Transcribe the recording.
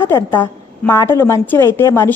ఎంత? మాటలు మంచివైతే మనుషులు.